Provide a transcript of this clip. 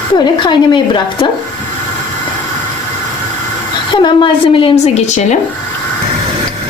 Böyle kaynamaya bıraktım. Hemen malzemelerimize geçelim.